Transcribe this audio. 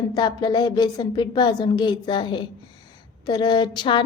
आपल्याला हे बेसन पीठ भाजून घ्यायचं आहे. तर छान.